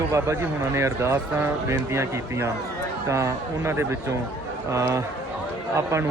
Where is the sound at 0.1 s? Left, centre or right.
Centre.